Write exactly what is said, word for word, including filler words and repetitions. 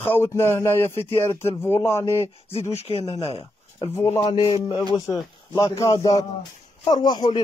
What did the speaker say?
خاوتنا هنايا في تيارة الفولاني. زيد واش كاين هنايا؟ الفولاني واش لاكادا. ارواحوا.